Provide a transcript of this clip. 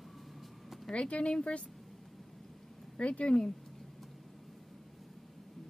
Write your name first. Write your name.